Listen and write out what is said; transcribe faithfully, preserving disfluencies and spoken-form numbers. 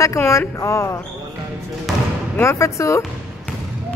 Second one. Oh. One for two.